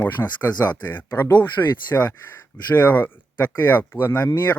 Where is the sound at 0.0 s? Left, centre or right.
Left.